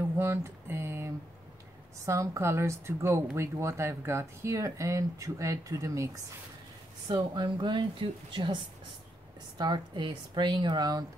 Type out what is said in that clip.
I want some colors to go with what I've got here and to add to the mix. So I'm going to just start spraying around.